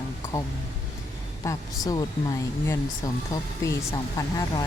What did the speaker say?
งคม ปรับสูตรใหม่เงินสมทบปี